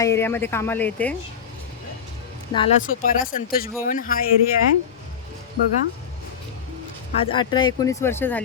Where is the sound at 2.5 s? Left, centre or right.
Left.